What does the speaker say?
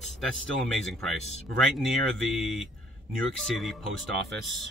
That's still amazing price. Right near the New York City post office.